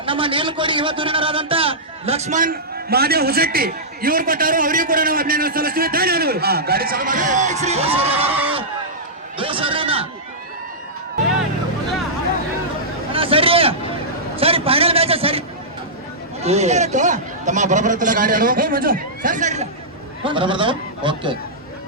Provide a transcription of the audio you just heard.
ನಮ್ಮ ನೀಲಕೋಡಿ ಯುವ ಧುರೀಣರಾದಂತ ಲಕ್ಷ್ಮಣ್ ಮಹಾದೇವ್ ಹೊಸಟ್ಟಿ ಇವ್ರು ಕೊಟ್ಟಾರು. ಅವರಿಗೂ ಕೂಡ ನಾವು ಅಭಿನಂದನೆ ಸಲ್ಲಿಸ್ತೀವಿ. ಧನ್ಯವಾದಗಳು. ಗಾಡಿ ಚಾಲು ಮಾಡಿ. ದೋಸರಿನ. ಅಣ್ಣ, ಸರಿ ಸರಿ, ಫೈನಲ್ ಮ್ಯಾಚ್ ಸರಿ. ತಮ್ಮ ಬರಬರತ್ತಿಲ್ಲ ಗಾಡಿ ಆಡು. ಏ ಮಂಜು, ಸರಿ ಸರಿ. ಬರಬರ್ದಾವ, ಓಕೆ.